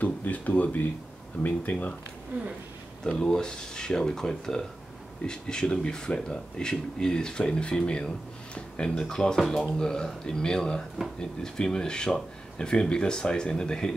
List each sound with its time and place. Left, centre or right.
0.0 s speech: left
3.1 s speech: centre